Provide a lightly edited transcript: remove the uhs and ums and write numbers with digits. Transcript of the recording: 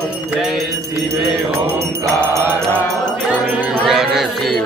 जय शिव ओंकारा। सुंदर शिव।